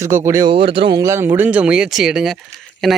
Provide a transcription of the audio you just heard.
இருக்கக்கூடிய ஒவ்வொருத்தரும் உங்களால் முடிஞ்ச முயற்சி எடுங்க. ஏன்னா.